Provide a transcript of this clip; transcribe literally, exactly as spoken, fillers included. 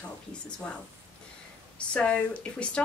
Piece as well. So if we start